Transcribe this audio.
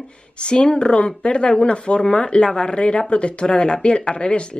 sin romper de alguna forma la barrera protectora de la piel. Al revés,